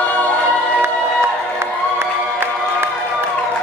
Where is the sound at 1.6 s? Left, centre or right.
Right.